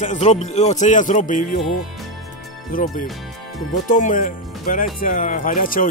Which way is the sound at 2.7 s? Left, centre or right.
Left.